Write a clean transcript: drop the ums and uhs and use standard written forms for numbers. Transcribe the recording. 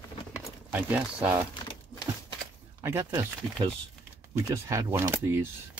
I guess I got this because we just had one of these.